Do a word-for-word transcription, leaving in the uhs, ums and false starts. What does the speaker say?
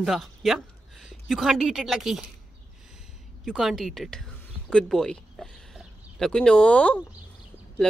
Yeah, you can't eat it, Lucky. You can't eat it. Good boy. Lucky, no.